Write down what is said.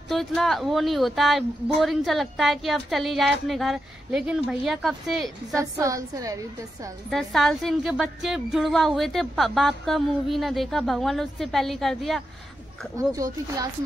तो इतना वो नहीं होता है, बोरिंग सा लगता है कि अब चली जाए अपने घर। लेकिन भैया कब से 10 साल से रह रही हूँ, 10 साल से। 10 साल से इनके बच्चे जुड़वा हुए थे, बाप का मुंह भी ना देखा, भगवान ने उससे पहले कर दिया। वो चौथी क्लास।